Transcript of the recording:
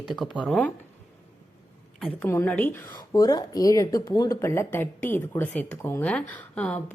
சேர்த்துக்க போகிறோம். அதுக்கு முன்னாடி ஒரு 7-8 பூண்டு பல்ல தட்டி இது கூட சேர்த்துக்கோங்க.